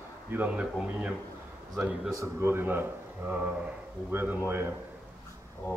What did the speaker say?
I da ne pominjem, zadnjih 10 godina uvedeno je.